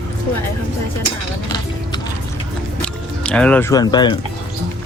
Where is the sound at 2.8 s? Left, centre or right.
Centre.